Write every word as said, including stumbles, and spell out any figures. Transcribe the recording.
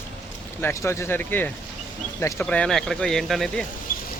Next వచ్చేసరికి next ప్రయాణం ఎక్కడికో ఏంటనేది.